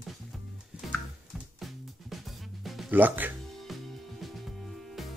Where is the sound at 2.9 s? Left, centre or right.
Right.